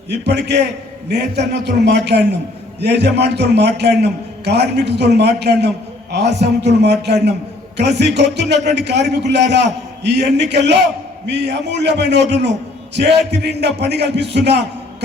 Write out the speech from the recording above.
ఇప్పటికే నేతన్నతో మాట్లాడినాం, యజమానితో మాట్లాడినాం, కార్మికులతో మాట్లాడినాం, ఆసంతులు మాట్లాడినాం. కసి కొత్తున్నటువంటి కార్మికులారా, ఈ ఎన్నికల్లో మీ అమూల్యమైన ఓటును చేతి నిండా పని కల్పిస్తున్న.